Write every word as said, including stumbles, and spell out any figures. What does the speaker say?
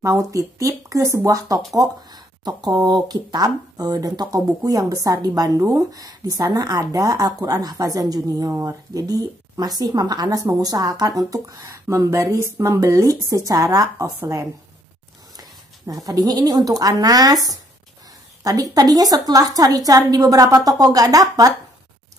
Mau titip ke sebuah toko, toko kitab dan toko buku yang besar di Bandung. Di sana ada Al-Quran Hafazan Junior. Jadi masih Mama Anas mengusahakan untuk memberi, membeli secara offline. Nah, tadinya ini untuk Anas. Tadi, tadinya setelah cari-cari di beberapa toko gak dapat.